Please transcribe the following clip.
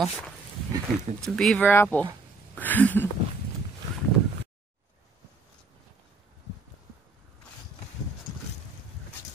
It's a beaver apple.